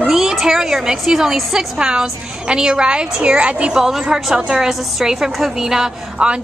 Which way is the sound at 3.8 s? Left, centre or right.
Centre.